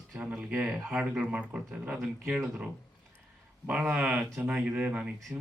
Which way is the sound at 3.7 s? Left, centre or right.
Centre.